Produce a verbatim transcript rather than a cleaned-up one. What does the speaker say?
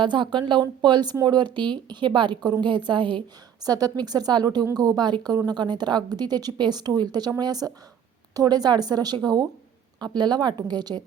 झाकण लावून पल्स मोडवरती हे बारीक करून घ्यायचं आहे. सतत मिक्सर चालू ठेवून गहू बारीक करू नका, नाहीतर अगदी त्याची पेस्ट होईल. त्याच्यामुळे असं थोडे जाडसर असे गहू आपल्याला वाटून घ्यायचे आहेत.